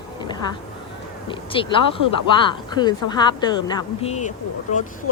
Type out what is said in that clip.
เห็นไหมคะ นี่จิกแล้วก็คือแบบว่าคืนสภาพเดิมนะคะคุณพี่โหรถสวย